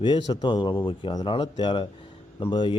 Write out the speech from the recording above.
வேர் சத்தம் அது ரொம்ப முக்கியம். அதனால் நம்ம.